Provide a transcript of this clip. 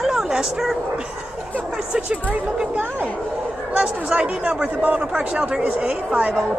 Hello, Lester. You are such a great looking guy. Lester's ID number at the Baldwin Park Shelter is A50.